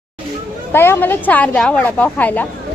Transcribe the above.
ताई, आम्हाला चार द्या वडापाव खायला.